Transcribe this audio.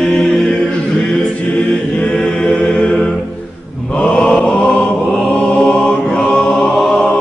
Житие. На Бога.